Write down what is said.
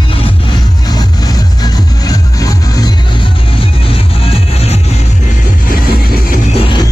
(no speech)